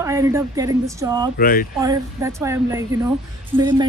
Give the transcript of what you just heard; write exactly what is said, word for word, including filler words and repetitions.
I ended up getting this job. Right. और that's why I'm like you know मेरे।